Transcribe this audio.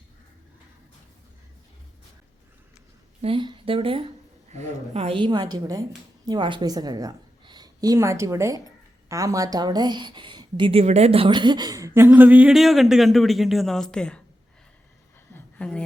ഇതെവിടെയാ? ആ, ഈ മാറ്റി ഇവിടെ, ഈ വാഷ് ബേസിൻ കഴുകാം. ഈ മാറ്റി ഇവിടെ, ആ മാറ്റ് അവിടെ, ഇതിവിടെ, ഇതവിടെ. ഞങ്ങൾ വീഡിയോ കണ്ട് കണ്ടുപിടിക്കേണ്ടി വന്ന അവസ്ഥയാണ്. അങ്ങനെ.